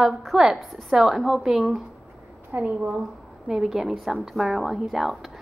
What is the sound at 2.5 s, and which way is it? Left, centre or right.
Speech, right.